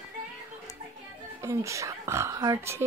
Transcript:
Uncharted.